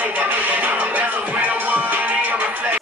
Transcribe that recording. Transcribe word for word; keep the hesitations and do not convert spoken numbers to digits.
That's a real one in your reflection.